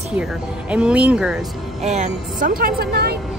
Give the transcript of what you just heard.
Here and lingers, and sometimes at night,